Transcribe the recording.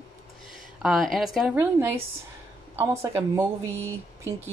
And it's got a really nice, almost like a mauvey, pinky